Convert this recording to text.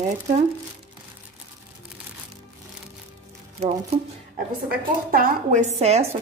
Pronto. Aí você vai cortar o excesso.